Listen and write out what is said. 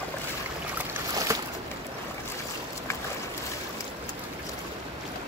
(no speech)